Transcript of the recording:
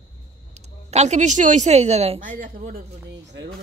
কালকে বৃষ্টি হয়েছে এই জায়গায়।